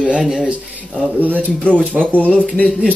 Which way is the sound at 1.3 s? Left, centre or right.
Left.